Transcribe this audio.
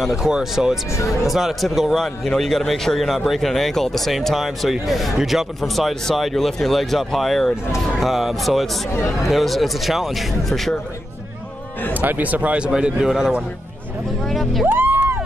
On the course, so it's not a typical run. You know, you got to make sure you're not breaking an ankle at the same time. So you're jumping from side to side, you're lifting your legs up higher, and so it's a challenge for sure. I'd be surprised if I didn't do another one. Right up there.